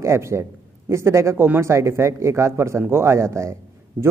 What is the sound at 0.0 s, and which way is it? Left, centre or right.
Speech, right.